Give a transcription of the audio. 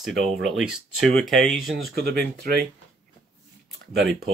Over at least two occasions, could have been three. Very poor.